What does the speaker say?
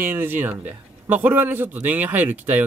NG なんで。まあこれはね、ちょっと電源入る機体を